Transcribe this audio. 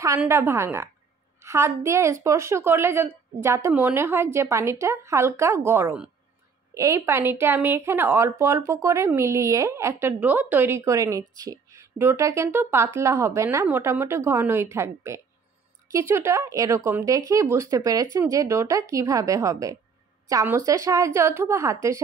ঠান্ডা ভাঙা। হাত দিয়ে স্পর্শ করলে যাতে মনে হয় যে পানিটা হালকা গরম। এই পানিটা আমি এখানে অল্প অল্প করে মিলিয়ে একটা ডো তৈরি করে নিচ্ছি। ডোটা কিন্তু পাতলা হবে না, মোটামুটি ঘনই থাকবে। কিছুটা এরকম দেখেই বুঝতে পেরেছেন যে ডোটা কিভাবে হবে। চামচের সাহায্যে অথবা হাতের।